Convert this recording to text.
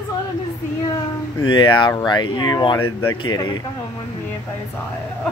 Just wanted to see him. Yeah, right. You wanted the kitty. Come home with me if I saw it.